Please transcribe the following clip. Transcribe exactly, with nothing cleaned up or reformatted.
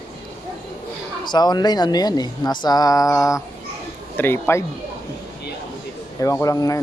Sa online ano yan eh, nasa three five. Ewan ko lang ngayon.